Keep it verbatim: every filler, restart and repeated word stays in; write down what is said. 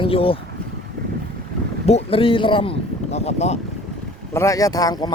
อยู่ บุรีรัมย์นะครับเนาะ ระยะทางประมาณ